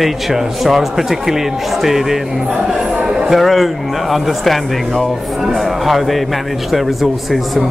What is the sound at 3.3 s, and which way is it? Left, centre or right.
A man's voice, centre.